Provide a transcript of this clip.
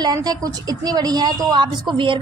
Length है कुछ इतनी बड़ी है, तो आप इसको वियर।